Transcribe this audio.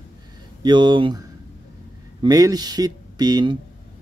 Yung male sheet pin.